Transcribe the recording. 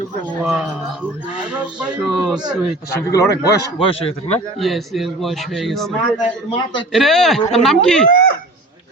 Wow, so sweet. এগুলো অনেক বয়স বয়স হয়ে গেছে না? ইয়েস, বয়স হয়ে গেছে। এরে, তোর নাম কি?